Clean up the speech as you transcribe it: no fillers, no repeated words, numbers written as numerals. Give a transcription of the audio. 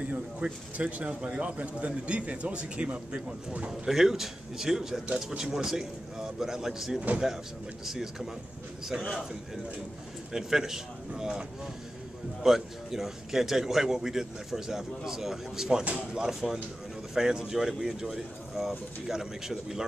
The quick touchdowns by the offense, but then the defense also came up big one for you. They're huge. It's huge. That's what you want to see. But I'd like to see it both halves. I'd like to see us come out in the second half and finish. But, you know, can't take away what we did in that first half. It was fun. It was a lot of fun. I know the fans enjoyed it. We enjoyed it. But we got to make sure that we learn.